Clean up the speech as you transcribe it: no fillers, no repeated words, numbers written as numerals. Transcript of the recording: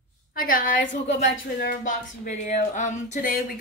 Hi guys, welcome back to another unboxing video. Today we